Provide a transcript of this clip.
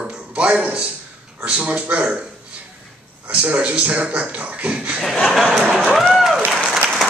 Vitals are so much better. I said, I just had a pep talk.